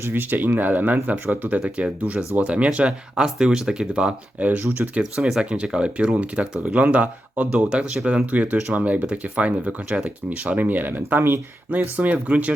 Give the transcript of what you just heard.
Oczywiście inne elementy, na przykład tutaj takie duże złote miecze, a z tyłu jeszcze takie dwa żółciutkie, w sumie całkiem ciekawe piorunki, tak to wygląda. Od dołu tak to się prezentuje, tu jeszcze mamy jakby takie fajne wykończenia takimi szarymi elementami. No i w sumie w gruncie